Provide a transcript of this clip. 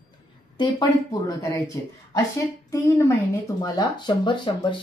ते पण पूर्ण करायचे. असे 3 महिने तुम्हाला 100 100.